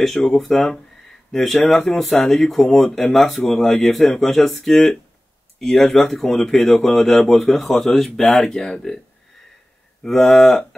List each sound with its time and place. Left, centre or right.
0.3 s speech: centre
8.5 s speech: centre
10.0 s speech: centre